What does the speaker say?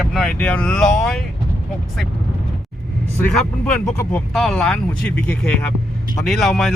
หน่อยเดียว160สวัสดีครับเพื่อนๆพบกับผมต้อนร้านหัวฉีด BKK ครับ ตอนนี้เรามา